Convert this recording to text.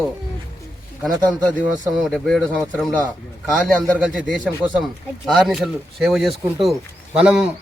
గణతంత్ర దినోత్సవం 77 సంవత్సరంలో కాలనీ అందరు కలిసి దేశం కోసం ఆర్నిశలు సేవ చేసుకుంటూ మనం.